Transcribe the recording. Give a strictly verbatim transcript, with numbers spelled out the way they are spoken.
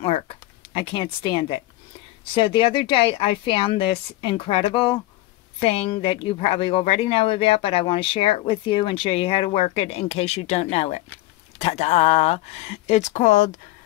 Work. I can't stand it. So the other day I found this incredible thing that you probably already know about, but I want to share it with you and show you how to work it in case you don't know it. Ta-da! It's called